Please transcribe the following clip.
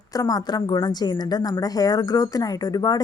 അത്രമാത്രം ഗുണം ചെയ്യുന്നുണ്ട്. നമ്മുടെ ഹെയർ ഗ്രോത്തിനായിട്ട് ഒരുപാട്.